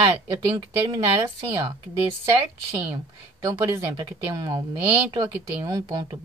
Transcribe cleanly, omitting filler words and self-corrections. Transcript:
Eu tenho que terminar assim, ó, que dê certinho. Então, por exemplo, aqui tem um aumento, aqui tem um ponto.